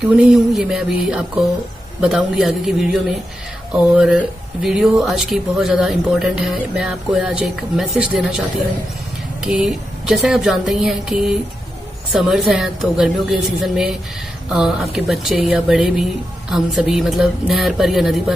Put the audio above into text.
क्यों नहीं हूँ ये मैं अभी आपको बताऊंगी आगे की वीडियो में। और वीडियो आज की बहुत ज़्यादा इम्पोर्टेंट है। मैं आपको आज एक मैसेज देना चाहती हूँ कि जैसे आप जानते ही हैं कि समर्स हैं, तो गर्मियों के सीज़न में आपके बच्चे या बड़े भी, हम सभी मतलब नहर पर या नदी पर।